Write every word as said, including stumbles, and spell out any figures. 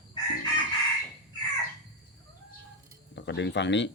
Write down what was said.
แล้วก็ดึงฝั่งนี้